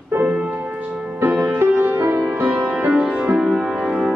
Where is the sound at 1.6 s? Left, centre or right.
Right.